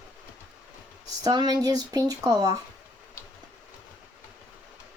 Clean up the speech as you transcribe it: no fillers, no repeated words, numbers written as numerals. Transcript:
Stąd będzie z 5 koła.